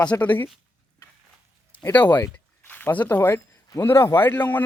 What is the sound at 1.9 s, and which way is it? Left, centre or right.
A man's voice, left.